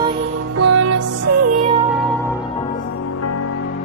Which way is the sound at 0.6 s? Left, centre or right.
Right.